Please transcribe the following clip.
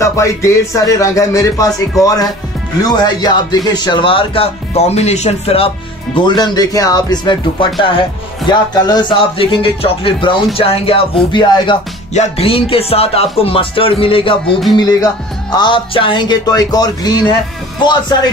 भाई ढेर सारे रंग है, मेरे पास एक और है, ब्लू है। ये आप देखें शलवार का कॉम्बिनेशन, फिर आप गोल्डन देखें, आप इसमें दुपट्टा है, या कलर्स आप देखेंगे चॉकलेट ब्राउन चाहेंगे आप वो भी आएगा, या ग्रीन के साथ आपको मस्टर्ड मिलेगा वो भी मिलेगा। आप चाहेंगे तो एक और ग्रीन है, बहुत सारे।